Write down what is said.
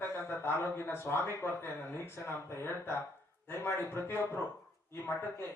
ಇರ್ತಕ್ಕಂಥ ತಾಲೂಕಿನ ಸ್ವಾಮಿ ಕೊರತೆಯನ್ನು ನೀಗ್ಸೋಣ ಅಂತ ಹೇಳ್ತಾ, ದಯಮಾಡಿ ಪ್ರತಿಯೊಬ್ಬರು ಈ ಮಠಕ್ಕೆ.